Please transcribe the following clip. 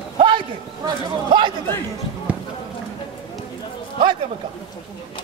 Haide! Haide, da! Haide, mânca!